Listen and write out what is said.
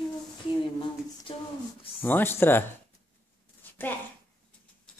Aqui, o irmão Douglas. Mostra. Espera.